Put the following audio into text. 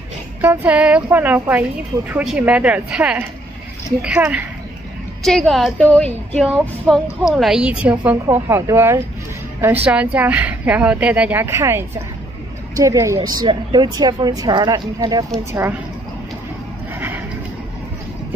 刚才换了换衣服，出去买点菜。你看，这个都已经封控了，疫情封控，好多商家，然后带大家看一下，这边也是都贴封条了。你看这封条。